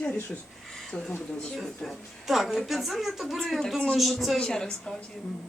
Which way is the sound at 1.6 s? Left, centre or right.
Centre.